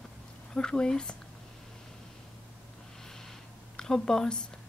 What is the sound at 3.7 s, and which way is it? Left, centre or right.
Speech, centre.